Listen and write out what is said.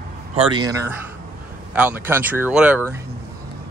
Partying or out in the country or whatever.